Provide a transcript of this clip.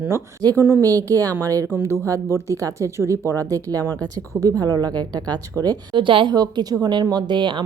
যে কোনো মেয়েকে আমার এরকম দুহাত ভর্তি কাচের চুড়ি পরা দেখলে আমার কাছে খুবই ভালো লাগে একটা কাজ করে। তো যাই হোক, কিছুক্ষণের মধ্যে।